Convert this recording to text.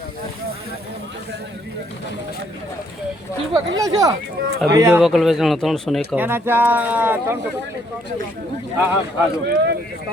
આ બીજો વકલ વેચાણો 351. એના 300. હા.